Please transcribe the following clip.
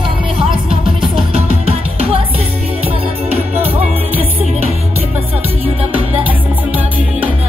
All of my heart and all of my soul and all of my mind. What's this feeling? My love will rip a hole in the ceiling. Give myself to you, love the essence of my being.